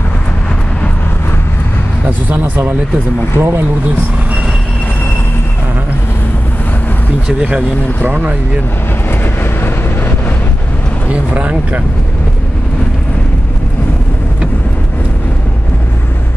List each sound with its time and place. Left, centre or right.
2.0 s speech: right
3.3 s speech: right
7.3 s speech: right
9.2 s vehicle: left
11.1 s speech: right